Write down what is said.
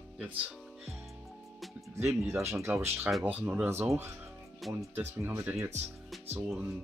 Jetzt leben die da schon, glaube ich, 3 Wochen oder so. Und deswegen haben wir da jetzt so ein